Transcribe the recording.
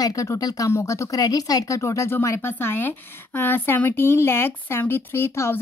Side का total कम होगा। तो क्रेडिट साइड का टोटल जो हमारे पास आया है 17,73,000।